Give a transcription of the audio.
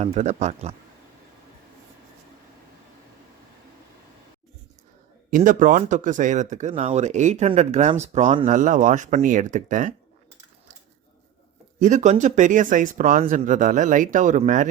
பார்க்கலாம். இந்த ப்ரான் தொக்கு செய்கிறதுக்கு நான் ஒரு 800 கிராம்ஸ் ப்ரான் நல்லா வாஷ் பண்ணி எடுத்துக்கிட்டேன். இது கொஞ்சம் பெரிய சைஸ் ப்ரான்ஸ்ன்றதால லைட்டாக ஒரு